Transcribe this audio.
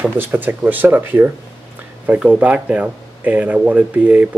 From this particular setup here, if I go back now and I want to be able